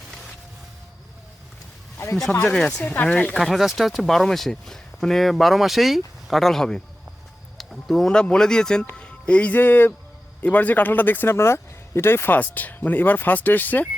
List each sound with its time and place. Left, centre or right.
2.5 s speech: centre
2.8 s speech: left
3.3 s speech: centre; by 13.8 s left